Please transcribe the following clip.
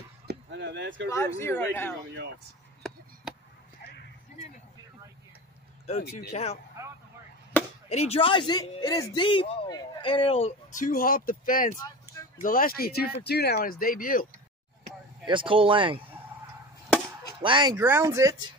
I know, that's going to be a rude awakening on the Elks. 0-2 count. And he drives it. It is deep. And it'll two-hop the fence. Zaleski 2 for 2 now in his debut. Here's Cole Lang. Lang grounds it.